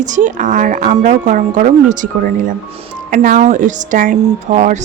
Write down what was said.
আর আমরাও গরম গরম লুচি করে নিলাম। Now it's time for